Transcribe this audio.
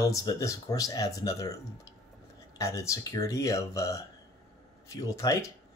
But this, of course, adds another added security of FuelTite.